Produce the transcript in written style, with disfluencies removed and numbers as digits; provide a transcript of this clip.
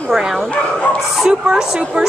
Brown. Super, super,